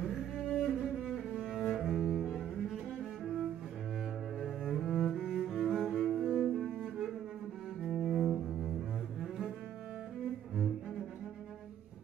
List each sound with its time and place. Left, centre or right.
0.0 s cello: centre
0.5 s cello: centre
1.3 s cello: centre
1.6 s cello: centre
4.4 s cello: centre